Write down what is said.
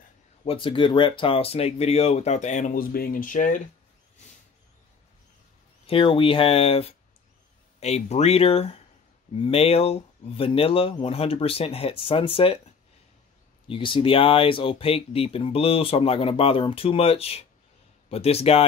What's a good reptile snake video without the animals being in shed? Here we have a breeder male vanilla 100% het sunset. You can see the eyes opaque, deep in blue, so I'm not going to bother him too much. But this guy